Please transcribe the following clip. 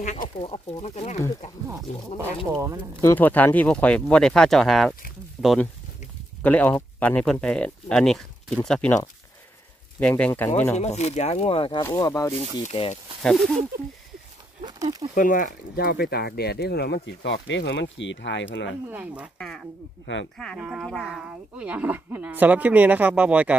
หักเอาโข เอาโข มันก็งามคือกัน เอาโขมันน่ะ โทษฐานที่พวกข่อยบ่ได้พาเจ้าหาโดน ก็เลยเอาปันให้เพิ่นไป อันนี้กินซะพี่น้อง แบ่งๆ กันพี่น้อง หมอสิมาฉีดยางัวครับ งัวบ่าวดินขี้แตก ครับ เพิ่นว่าอย่าเอาไปตากแดดเด้ เพิ่นว่ามันสิซอกเด้ เพิ่นว่ามันขี้ถ่าย เพิ่นว่า มันเมื่อยบ่ ครับ ค่ะ น้ำคันเทนา อุ้ย ยังนะ สำหรับคลิปนี้นะครับ บ่าวบอยกะ